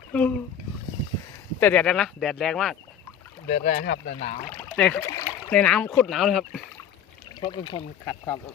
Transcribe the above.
แต่แดดแรงนะแดดแรงมาก แดดแรงครับแต่หนาว ในน้ำโคตรหนาวเลยครับ เพราะเป็นคนขัดความอบ